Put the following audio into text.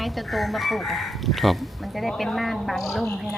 โตๆมาปลูกอะ ครับ มันจะได้เป็นม่านบังร่มให้